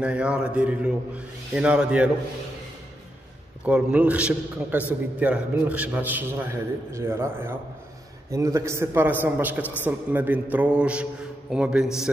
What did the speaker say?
هنايا راه دايرين له الاناره ديالو كور من الخشب، كنقيسو بيدي راه من الخشب. هاد الشجرة هادي جاية رائعة. عندنا داك ال séparation باش كتقسم ما بين الدروج وما بين.